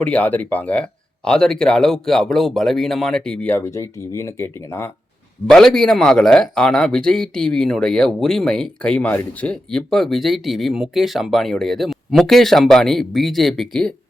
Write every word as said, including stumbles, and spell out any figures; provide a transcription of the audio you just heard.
ஆதரிப்பாங்க? ஆதரிக்கிற அளவுக்கு அவ்வளவு பலவீனமான டிவியா விஜய் டிவின்னு கேட்டிங்கன்னா, பலவீனமாகலை. ஆனால் விஜய் டிவியினுடைய உரிமை கைமாறிடுச்சு. இப்போ விஜய் டிவி முகேஷ் அம்பானியுடையது. முகேஷ் அம்பானி பிஜேபிக்கு.